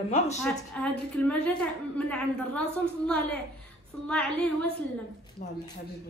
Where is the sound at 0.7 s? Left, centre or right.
Centre.